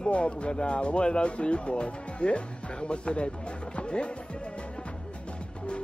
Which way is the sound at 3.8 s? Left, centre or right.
Left.